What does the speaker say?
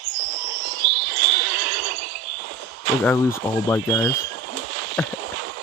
Like, I lose all my guys.